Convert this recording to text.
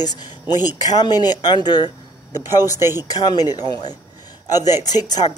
When he commented under the post that he commented on of that TikTok.